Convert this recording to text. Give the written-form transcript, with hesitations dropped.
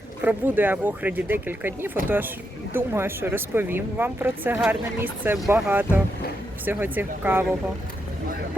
Пробуду я в Охриді декілька днів, отож думаю, що розповім вам про це гарне місце багато всього цікавого.